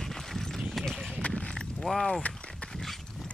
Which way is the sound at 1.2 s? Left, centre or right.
Left.